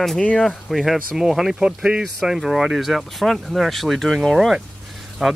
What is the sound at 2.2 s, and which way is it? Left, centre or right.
Speech, centre.